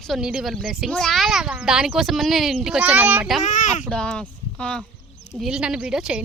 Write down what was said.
So need your blessings. దానికోసమని నేను ఇంటికి వచ్చాను అనమాట. అప్పుడు వీళ్ళు నన్ను వీడియో చేయండి.